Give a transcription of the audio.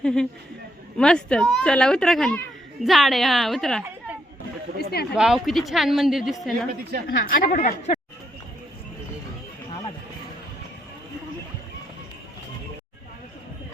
मस्त. चला उतरा खाली, झाड आहे. हा उतरा. वाव, किती छान मंदिर दिसतंय ना. हा, आता फोटो काढ.